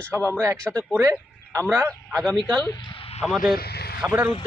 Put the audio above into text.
সব আমরা একসাথে করে আমরা আগামীকাল আমাদের হাবড়ার উদ্দেশ্যে।